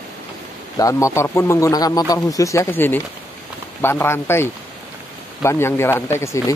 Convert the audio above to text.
Dan motor pun menggunakan motor khusus ya ke sini. Ban rantai. Ban yang dirantai ke sini.